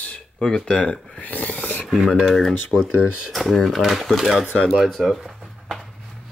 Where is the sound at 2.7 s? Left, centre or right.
Centre.